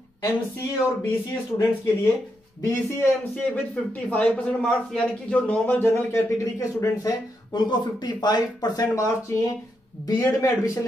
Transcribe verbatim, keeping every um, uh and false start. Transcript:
MCA और BCA students के लिए B C A M C A with fifty five percent marks, यानी कि जो normal general category के स्टूडेंट्स हैं उनको पचपन परसेंट मार्क्स चाहिए बीएड में एडमिशन।